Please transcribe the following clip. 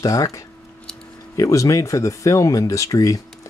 Stock. It was made for the film industry.